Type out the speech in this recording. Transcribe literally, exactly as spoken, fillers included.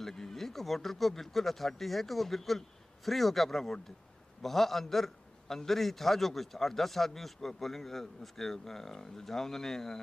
लगी हुई कि वोटर को बिल्कुल अथॉरिटी है कि वो बिल्कुल फ्री होकर अपना वोट दे। वहाँ अंदर अंदर ही था जो कुछ था, आठ दस आदमी उस पोलिंग उसके जहाँ उन्होंने।